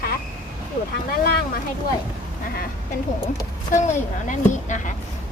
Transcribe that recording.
อยู่ทางด้านล่างมาให้ด้วยนะคะ เป็นถุงเครื่องมืออยู่ทางด้านนี้นะคะ